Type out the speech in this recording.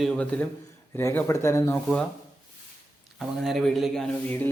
രൂപത്തിലും രേഖപ്പെടുത്താനും നോക്കുക. നമുക്ക് നേരെ വീട്ടിലേക്ക് കാണുമ്പോൾ. വീട്ടിൽ.